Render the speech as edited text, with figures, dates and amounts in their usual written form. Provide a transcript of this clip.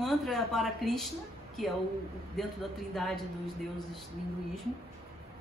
Mantra para Krishna, que é dentro da trindade dos deuses do hinduísmo.